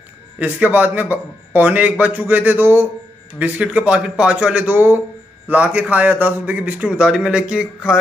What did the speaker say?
इसके बाद में 12:45 बज चुके थे, तो बिस्किट के पैकेट 5 वाले 2 ला के खाया, 10 रुपये की बिस्किट उधारी में लेके खाया।